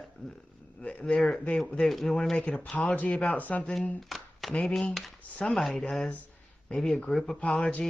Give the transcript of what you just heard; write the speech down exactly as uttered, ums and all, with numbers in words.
They're, they, they, they wanna make an apology about something. Maybe somebody does. Maybe a group apology.